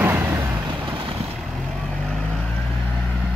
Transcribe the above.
(no speech)